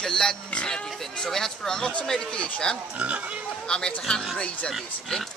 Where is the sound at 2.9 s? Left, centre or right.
Right.